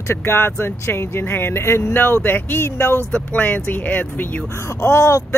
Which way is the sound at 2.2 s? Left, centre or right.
Left.